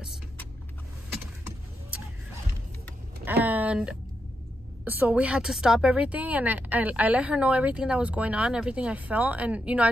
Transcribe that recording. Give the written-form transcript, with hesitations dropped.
And so we had to stop everything, and I let her know everything that was going on, everything I felt. And, you know, I